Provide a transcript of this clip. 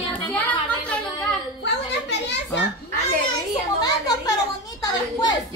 Fue una experiencia alegría en su momento, pero bonita después.